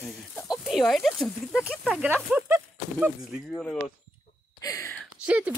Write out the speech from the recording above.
O pior de tudo, que daqui tá gravando. Desliga o negócio. Gente,